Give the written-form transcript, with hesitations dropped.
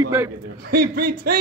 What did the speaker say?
Baby. PPT.